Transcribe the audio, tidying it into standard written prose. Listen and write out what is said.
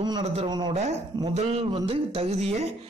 Room நடத்துகிறவனோட முதல் வந்து தகுதியே.